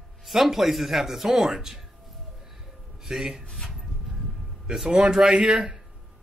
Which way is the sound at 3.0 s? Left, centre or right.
Centre.